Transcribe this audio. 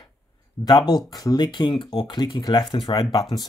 Double clicking or clicking left and right buttons.